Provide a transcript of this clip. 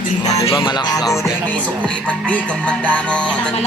Oh, di ba malakas lang? Sukli pag di ka madamo.